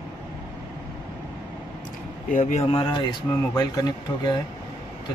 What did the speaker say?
ये अभी हमारा इसमें मोबाइल कनेक्ट हो गया है। तो।